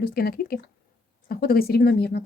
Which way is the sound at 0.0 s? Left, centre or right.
Left.